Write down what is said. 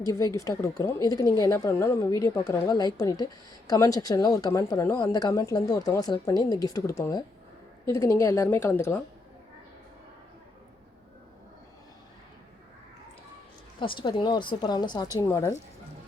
கிவ்வே கிஃப்டாக கொடுக்குறோம். இதுக்கு நீங்கள் என்ன பண்ணணும்னா, நம்ம வீடியோ பார்க்குறவங்க லைக் பண்ணிவிட்டு கமெண்ட் செக்ஷனில் ஒரு கமெண்ட் பண்ணணும். அந்த கமெண்ட்லேருந்து ஒருத்தவங்க செலக்ட் பண்ணி இந்த கிஃப்ட் கொடுப்பாங்க. இதுக்கு நீங்கள் எல்லாருமே கலந்துக்கலாம். ஃபஸ்ட்டு பார்த்தீங்கன்னா ஒரு சூப்பரான short chain model.